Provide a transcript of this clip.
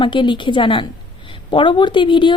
আমাকে লিখে জানান। পরবর্তী ভিডিও।